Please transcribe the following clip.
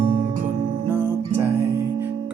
คนนอกใจ